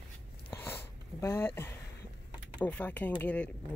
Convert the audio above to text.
But if I can't get it